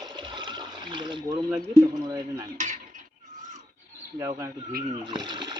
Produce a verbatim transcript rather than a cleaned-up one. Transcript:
বেলা গরম লাগবে তখন ওরা এটা নামিয়ে যা ওখানে একটু ভিজিয়ে নিয়ে গিয়েছে।